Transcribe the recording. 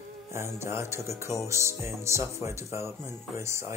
And I took a course in software development with